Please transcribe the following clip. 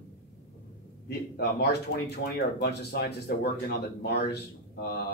The Mars 2020 are a bunch of scientists that are working on the Mars.